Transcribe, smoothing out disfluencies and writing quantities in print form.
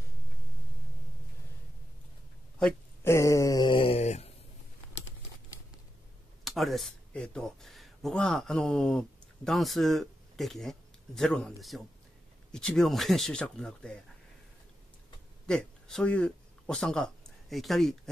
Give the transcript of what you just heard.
はい、あれです。僕は、ダンス歴ね、ゼロなんですよ。1秒も練習したことなくて。で、そういうおっさんが、いきなり、